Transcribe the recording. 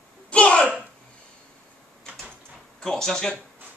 Blood! Cool, sounds good.